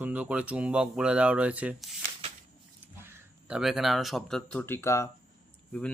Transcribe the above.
সুন্দর করে চুম্বক বলে দেওয়া রয়েছে। তারপরে এখানে আরও শব্দার্থ টিকা বিভিন্ন।